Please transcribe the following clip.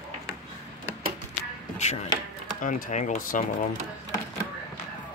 Try and untangle some of them.